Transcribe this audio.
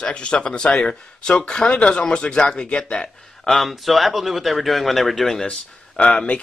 Extra stuff on the side here. So it kind of does almost exactly get that. So Apple knew what they were doing when they were doing this, making